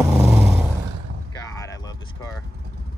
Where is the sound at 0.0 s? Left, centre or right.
Centre.